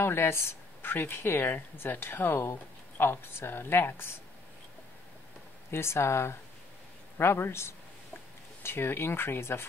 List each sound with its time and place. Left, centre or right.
0.0 s speech: left
5.7 s speech: left